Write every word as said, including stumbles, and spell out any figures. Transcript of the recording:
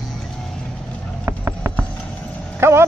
Come on.